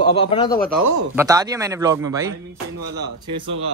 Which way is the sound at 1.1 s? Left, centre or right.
Centre.